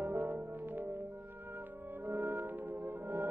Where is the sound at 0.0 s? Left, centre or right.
Right.